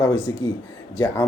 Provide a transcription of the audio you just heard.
হয়েছে কি যে।